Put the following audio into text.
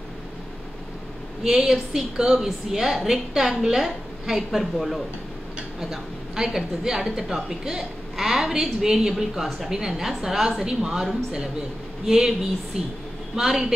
AFC curve is a rectangular hyperbola. அதான். அதுக்கு அடுத்தது அடுத்த டாபிக்கு average variable cost அப்படின்னா என்ன? சராசரி மாறும் செலவு, ஏவிசி மாறிக்கிட்டே.